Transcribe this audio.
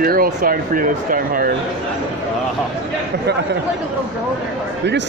Euro sign for you this time, Harv. You acted like a little girl there, Harv. You can.